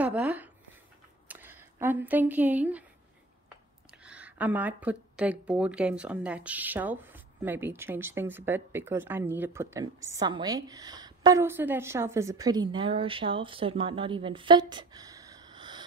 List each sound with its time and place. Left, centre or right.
0.0 s speech: centre
4.0 s speech: centre